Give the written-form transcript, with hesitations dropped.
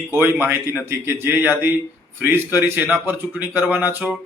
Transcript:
કોઈ માહિતી નથી કે જે યાદી ફ્રીઝ કરી છે એના પર ચૂંટણી કરવાના છો.